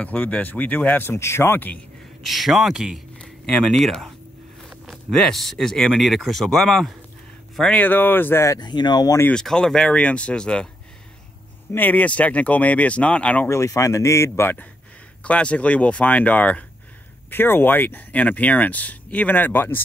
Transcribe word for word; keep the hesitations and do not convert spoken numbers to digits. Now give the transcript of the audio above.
Include this. We do have some chunky, chunky Amanita. This is Amanita chrysoblema. For any of those that, you know, want to use color variants as a, maybe it's technical, maybe it's not. I don't really find the need, but classically we'll find our pure white in appearance, even at button.